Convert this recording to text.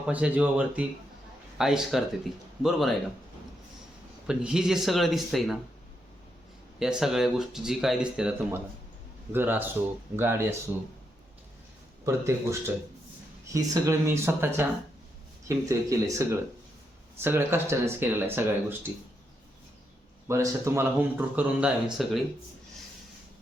बापाच्या जीवावरती आयुष करते ती, बरोबर आहे का? पण ही जे सगळं दिसतंय ना, या सगळ्या गोष्टी जी काय दिसते ना तुम्हाला, घर असो, गाडी असो, प्रत्येक गोष्ट ही सगळं मी स्वतःच्या हिमतीवर केलंय. सगळं सगळ्या कष्टानेच केलेलं आहे सगळ्या गोष्टी. बऱ्याचशा तुम्हाला होम टूर करून दावीन सगळी.